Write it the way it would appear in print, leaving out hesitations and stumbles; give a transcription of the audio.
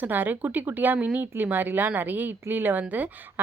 சொன்னார், குட்டி குட்டியாக மினி இட்லி மாதிரிலாம் நிறைய இட்லியில் வந்து.